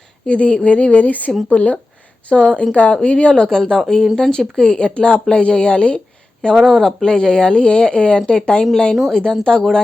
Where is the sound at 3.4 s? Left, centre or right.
Centre.